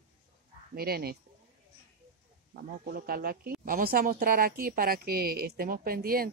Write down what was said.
Miren esto. Vamos a colocarlo aquí. Vamos a mostrar aquí para que estemos pendientes.